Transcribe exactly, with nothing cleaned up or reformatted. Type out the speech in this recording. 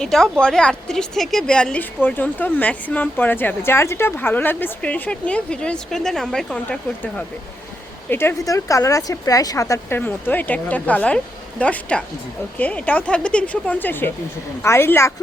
এটাও বড় আটত্রিশ থেকে বিয়াল্লিশ পর্যন্ত ম্যাক্সিমাম পরা যাবে। যার যেটা ভালো লাগবে স্ক্রিনশট নিয়ে ভিডিও স্ক্রিনে নাম্বারে কন্ট্যাক্ট করতে হবে। এটার ভিতর কালার আছে প্রায় সাত আটটার মতো। এটা একটা কালার, দশটা। ওকে, এটাও থাকবে তিনশো পঞ্চাশে। আর এই লাখ।